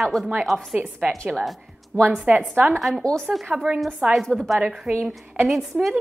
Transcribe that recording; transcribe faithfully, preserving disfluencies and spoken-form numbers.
Out with my offset spatula. Once that's done, I'm also covering the sides with buttercream and then smoothing